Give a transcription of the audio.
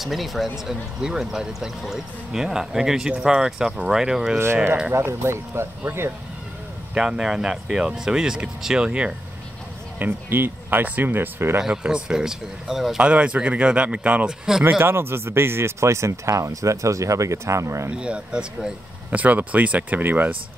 Mini friends, and we were invited, thankfully. Yeah, they're going to shoot the fireworks off right over there. We showed up rather late, but we're here. Down there in that field. So we just get to chill here and eat. I assume there's food. I hope there's food. Otherwise we're going to go to that McDonald's. The McDonald's was the busiest place in town, so that tells you how big a town we're in. Yeah, that's great. That's where all the police activity was.